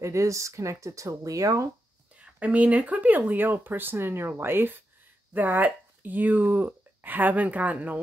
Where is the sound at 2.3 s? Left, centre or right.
Centre.